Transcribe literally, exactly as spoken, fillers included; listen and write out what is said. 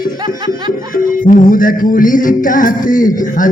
ஊத குளிர் காத்து.